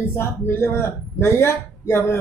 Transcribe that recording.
इंसाफ मिलने वाला नहीं है। ये अपना।